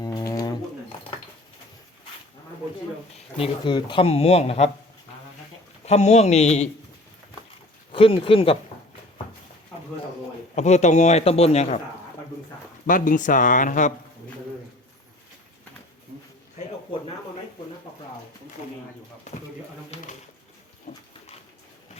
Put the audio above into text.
นี่ก็คือถ้ำม่วงนะครับ ถ้ำม่วงนี่ ขึ้นกับ อำเภอเต่างอย อำเภอเตางอยตำบลหยังครับ บ้านบึงสา บ้านบึงสานะครับ ใครเอาขวดน้ำมาไหมขวดน้ำเปล่าๆผมมาอยู่ครับเดี๋ยวเอาน้ำแร่